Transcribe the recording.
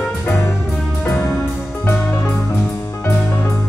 (no speech)